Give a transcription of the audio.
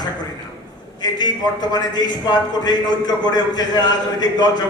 আশা করি না। এটি বর্তমানে যে ইস্পাত কঠিন ঐক্য গড়ে উঠেছে রাজনৈতিক দল।